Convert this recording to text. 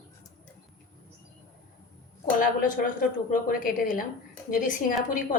কলাগুলো ছোটো ছোটো টুকরো করে কেটে দিলাম। যদি সিঙ্গাপুরি কলা।